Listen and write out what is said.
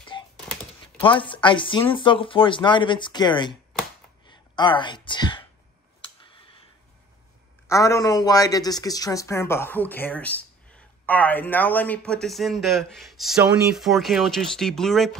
Plus, I've seen this logo before, it's not even scary. Alright. I don't know why the disc is transparent, but who cares? Alright, now let me put this in the Sony 4K Ultra HD Blu-ray.